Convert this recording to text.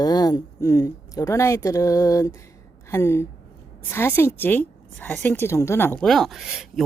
요런 아이들은 한 4cm 정도 나오고요.